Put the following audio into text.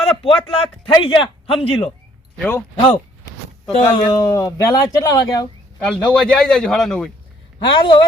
5 લાખ થઈ ગયા સમજી લો. એવું? હવ. તો વહેલા કેટલા વાગે આવ? કાલ 9 વાગે આવી જાજો, 9:30. સારું હવે.